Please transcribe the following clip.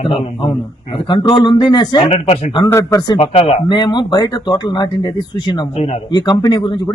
అవును, అది కంట్రోల్ ఉంది. 100%. 100%. పక్కాగా. మేము బయట తోటలు నాటిండేది చూసినాము. చూసినారు. ఈ కంపెనీ గురించి కూడా.